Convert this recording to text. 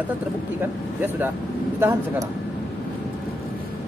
Terbukti kan, dia sudah ditahan sekarang.